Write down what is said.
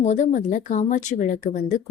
முதல்ல காமாட்சி விளக்கு வந்து